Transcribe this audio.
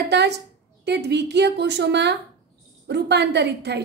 તરત જ તે દ્વિકીય કોષોમાં રૂપાંતરિત થાય.